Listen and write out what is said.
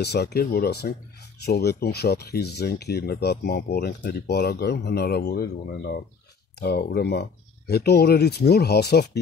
Տեսակ էր, որ ասենք սովետում շատ խիստ զենքի նկատմամբ օրենքների պարագայում հնարավոր էր ունենալ։ Ուրեմն հետո օրերից մի օր հասավ։